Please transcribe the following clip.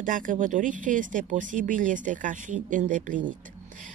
Dacă vă doriți ce este posibil, este ca și îndeplinit.